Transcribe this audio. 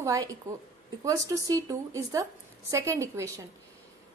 Y equals to C2 is the second equation.